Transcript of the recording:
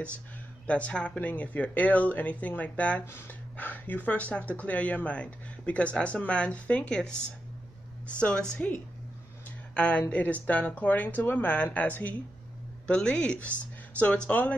That's happening, if you're ill, anything like that, you first have to clear your mind, because as a man thinketh, so is he. And it is done according to a man as he believes. So it's all in